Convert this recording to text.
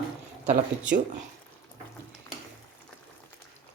തിളപ്പിച്ചു.